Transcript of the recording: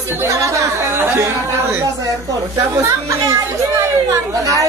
Mo talaga. Siyempre. Tapos Pakiayos nga yung kwarto.